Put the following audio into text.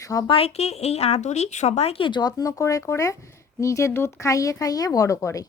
সবাইকে এই আদুরি সবাইকে যত্ন করে করে নিজের দুধ খাইয়ে খাইয়ে বড় করে।